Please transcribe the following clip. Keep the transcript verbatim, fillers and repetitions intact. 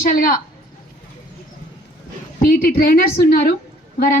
గా PT trainers ఉన్నారు. వారు.